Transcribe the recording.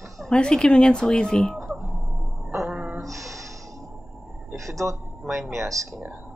Why is he giving in so easy? If you don't mind me asking,